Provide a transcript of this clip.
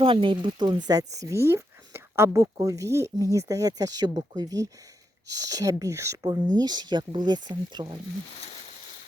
Центральний бутон зацвів, а бокові, мені здається, що бокові ще більш повніші, як були центральні.